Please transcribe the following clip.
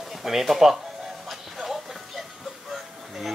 妹妹抱抱。